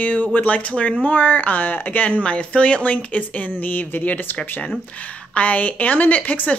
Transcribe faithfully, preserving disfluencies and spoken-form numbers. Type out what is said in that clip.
You would like to learn more, uh, again, my affiliate link is in the video description. I am a Knit Picks.